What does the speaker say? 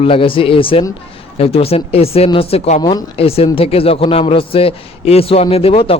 লাগাইছি SN, দেখতে পাচ্ছেন SN হচ্ছে কমন। SN থেকে যখন আমরা হচ্ছে S1-এ দেবো তখন।